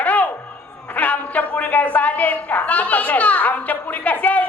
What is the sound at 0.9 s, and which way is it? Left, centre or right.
A woman's voice, left.